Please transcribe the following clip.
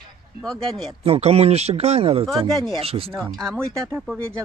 Boga niet. No, komuniści ganiali tam Boga niet. wszystko. No, a mój tata powiedział,